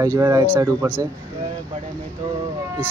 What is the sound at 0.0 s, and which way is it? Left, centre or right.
Speech, centre.